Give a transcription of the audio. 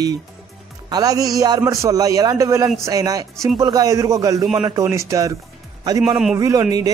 అలాగే ఈ ఆర్మర్స్ వల్ల ఎలాంటి విలన్స్ అయినా సింపుల్గా ఎదుర్కోగలడు మన టోనీ స్టార్క్. అది మన మూవీలోని.